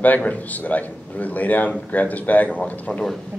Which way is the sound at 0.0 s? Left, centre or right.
Left.